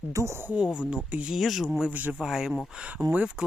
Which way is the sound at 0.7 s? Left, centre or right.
Centre.